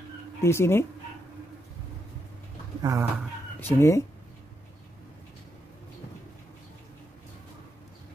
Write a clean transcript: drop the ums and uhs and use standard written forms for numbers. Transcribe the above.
Di sini. Nah, di sini.